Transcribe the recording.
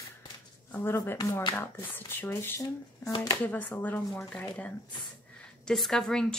A little bit more about this situation. All right, give us a little more guidance. Discovering